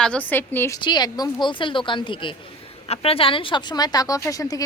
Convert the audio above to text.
Palazzo set নিয়ে এসেছি একদম হোলসেল দোকান থেকে। আপনারা জানেন সবসময় তাকওয়া ফ্যাশন থেকে।